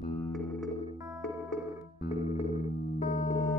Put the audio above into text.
(no speech)